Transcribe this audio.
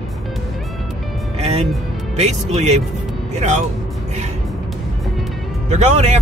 And basically, you know, they're going after